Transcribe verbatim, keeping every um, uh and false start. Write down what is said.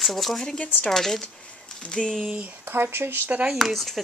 So we'll go ahead and get started. The cartridge that I used for